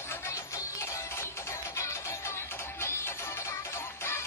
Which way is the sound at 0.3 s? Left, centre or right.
Left.